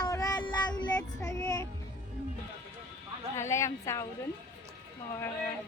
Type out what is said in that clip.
आवरायला लागलेत सगळे. झालंय आमचं आवरून.